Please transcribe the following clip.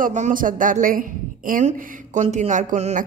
Vamos a darle en continuar con una.